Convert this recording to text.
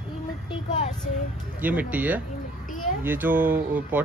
ये मिट्टी को ऐसे, ये मिट्टी है, ये मिट्टी है। ये जो पॉट।